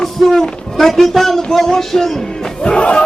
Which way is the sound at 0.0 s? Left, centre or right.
Centre.